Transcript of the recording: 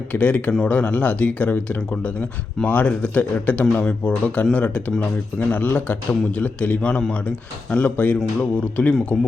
கிடேரி கண்ணோட நல்ல அதிக கறவை திறன் கொண்டதுங்க. மாடு ரெட்டை தமிழ் அமைப்போட கண்ணு ரெட்டை தமிழ் அமைப்புங்க. நல்ல கட்டை மூஞ்சில் தெளிவான மாடுங்க. நல்ல பயிர் கொம்பில் ஒரு துளி கொம்பு.